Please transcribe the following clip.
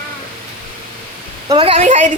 তোমাকে আমি খাইয়ে।